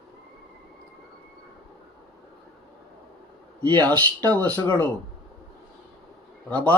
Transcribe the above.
ಈ ಅಷ್ಟವಸುಗಳು.